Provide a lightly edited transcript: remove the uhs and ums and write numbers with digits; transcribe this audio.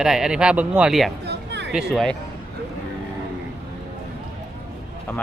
ได้ อันนี้พาเบิ่งงัวเลี้ยง สวยๆ ประมา